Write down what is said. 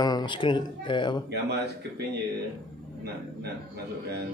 Screen apa? Gambar screen je nak masukkan.